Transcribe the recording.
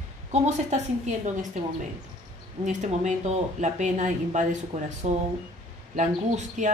¿Cómo se está sintiendo en este momento? En este momento la pena invade su corazón, la angustia.